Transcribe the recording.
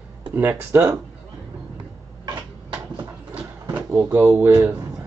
Next up, we'll go with